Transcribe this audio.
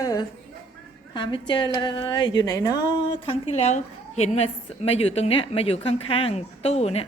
หาไม่เจอเลยอยู่ไหนเนาะครั้งที่แล้วเห็นมาอยู่ตรงเนี้ย มาอยู่ข้างๆตู้เนี่ย